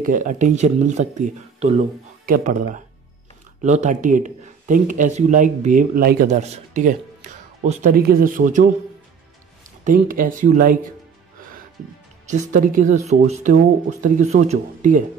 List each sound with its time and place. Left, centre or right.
0.0 s speech: right
9.8 s speech: right
12.3 s speech: right